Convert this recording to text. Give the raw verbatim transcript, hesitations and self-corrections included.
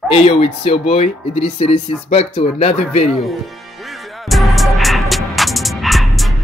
Hey yo, it's your boy Idriss Irissis back to another video.